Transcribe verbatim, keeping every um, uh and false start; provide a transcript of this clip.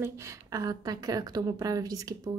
A tak k tomu právě vždycky používám.